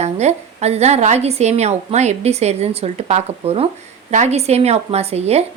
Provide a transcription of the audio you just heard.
அதுதான் ராகி சேமியா உப்புமா எப்படி செய்கிறதுன்னு சொல்லிட்டு பார்க்க போகிறோம். ராகி சேமியா உப்புமா செய்ய